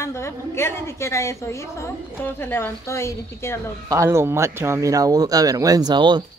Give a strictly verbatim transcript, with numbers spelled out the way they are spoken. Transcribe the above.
Porque él ni siquiera eso hizo, solo se levantó y ni siquiera lo... A lo macho, mira vos, da vergüenza vos.